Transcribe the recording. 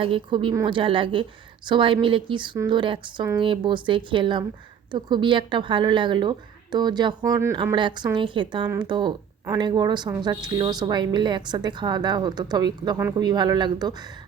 লাগে, খুবই মজা লাগে। সবাই মিলে কি সুন্দর একসঙ্গে বসে খেলাম, তো খুবই একটা ভালো লাগলো। তো যখন আমরা একসঙ্গে খেতাম, তো অনেক বড় সংসার ছিল, সবাই মিলে একসাথে খাওয়া দাওয়া হতো, তখন খুবই ভালো লাগতো।